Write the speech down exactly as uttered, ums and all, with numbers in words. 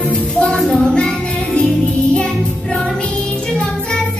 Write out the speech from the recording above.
Воно мене зігріє, промінчиком.